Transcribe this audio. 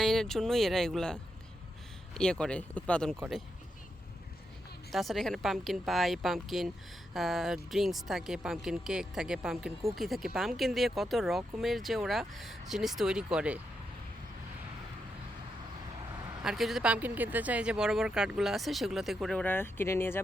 এর জন্যই এরা এগুলা ইয়ে করে, উৎপাদন করে। তাছাড়া এখানে পামকিন পাই, পামকিন ড্রিঙ্কস থাকে, পামকিন কেক থাকে, পামকিন কুকি থাকে। পামকিন দিয়ে কত রকমের যে ওরা জিনিস তৈরি করে। আর কেউ যদি পামকিন কিনতে চায়, যে বড় বড় কার্টগুলো আছে সেগুলোতে করে ওরা কিনে নিয়ে যাবে।